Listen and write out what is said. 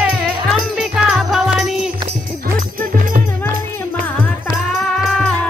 अंबिका भवानी, दुष्ट दमन वाली माता।